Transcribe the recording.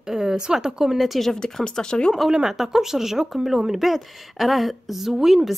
سواء عطاكم النتيجة في ديك 15 يوم اولا ما عطاكمش، رجعوا كملوه من بعد، راه زوين.